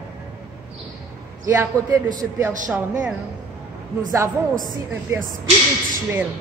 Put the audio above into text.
Et à côté de ce Père charnel, nous avons aussi un Père spirituel.